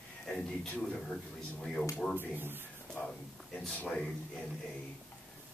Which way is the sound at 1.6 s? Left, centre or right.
Centre.